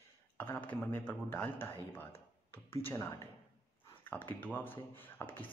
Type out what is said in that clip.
अगर आपके मन में प्रभु डालता है ये बात तो पीछे ना हटे। आपकी दुआ से, आपकी।